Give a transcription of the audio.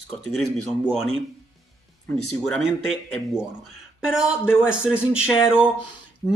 Biscotti Crispy sono buoni, quindi sicuramente è buono. Però devo essere sincero,